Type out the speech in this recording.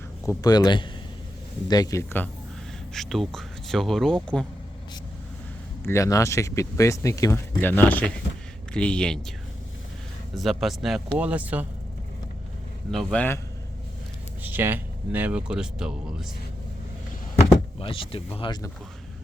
Купили декілька штук цього року для наших підписників, для наших клієнтів. Запасне колесо нове, ще не використовувалося. Бачите, в багажнику.